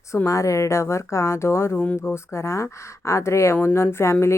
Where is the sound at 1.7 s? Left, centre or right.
Centre.